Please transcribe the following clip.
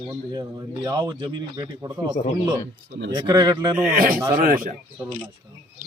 ಒಂದು ಇಲ್ಲಿ ಯಾವ ಜಮೀನಿಗೆ ಭೇಟಿ ಕೊಡ್ತಾವ, ಫುಲ್ ಎಕರೆಗಟ್ಲೆನೂ ಸರ್ವನಾಶ. ಸರ್ವನಾಶ.